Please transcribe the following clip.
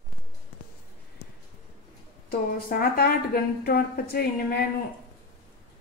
तो 7-8 घंटों पछे इने मैं